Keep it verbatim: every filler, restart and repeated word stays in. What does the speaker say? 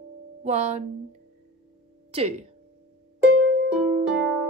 One, two.